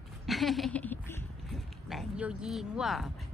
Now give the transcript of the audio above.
Bạn vô duyên quá à.